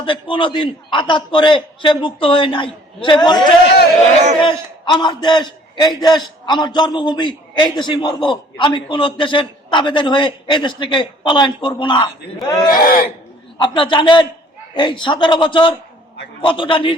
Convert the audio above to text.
কোনোদিন আঘাত করে সে মুক্ত হয়ে নাই। সে বলেছে, এই দেশ আমার দেশ, এই দেশ আমার জন্মভূমি, এই দেশেই মরব, আমি কোন দেশের তাবেদার হয়ে এই দেশ থেকে পলায়ন করব না। আপনারা জানেন এই 17 বছর কতটা।